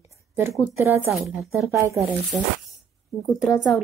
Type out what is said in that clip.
जर कुत्रा चावला तर काय करायचं? कुत्रा चावला.